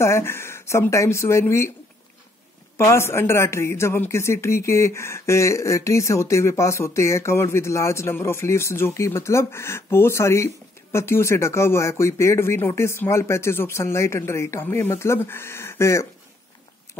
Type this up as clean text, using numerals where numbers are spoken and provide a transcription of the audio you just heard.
है। Sometimes when we pass under a tree, जब हम किसी ट्री से होते हुए पास होते हैं, covered with large number of leaves, जो कि मतलब बहुत सारी पत्तियों से ढका हुआ है कोई पेड़, we notice small patches of sunlight under it, हमें मतलब।